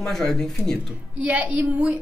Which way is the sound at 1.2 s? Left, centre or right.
Centre.